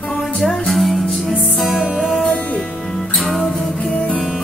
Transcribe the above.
Onde a gente celebre tudo que ele.